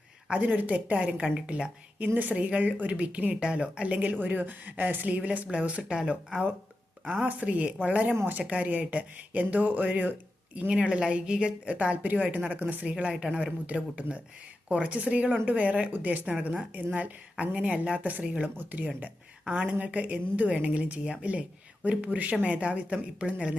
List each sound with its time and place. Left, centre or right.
0.3 s a woman's voice: right
1.1 s a woman's voice: centre
7.1 s a woman's voice: right
10.7 s a woman's voice: right
18.5 s speech: right
19.5 s a woman's voice: right